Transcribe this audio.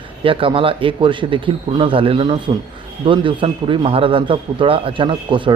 या कामाला एक वर्ष देखील पूर्ण झालेलं नसून 2 दिवसांपूर्वी महाराजांचा पुतळा अचानक कोसळला.